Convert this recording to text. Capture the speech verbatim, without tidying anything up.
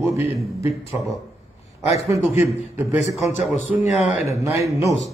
Will be in big trouble. I explained to him the basic concept of sunya and the nine no's.